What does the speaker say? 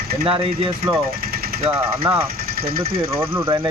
ఎన్ఆర్ఈజిఎస్లో అన్న చందుర్తి రోడ్లు డ్రైనేజ్.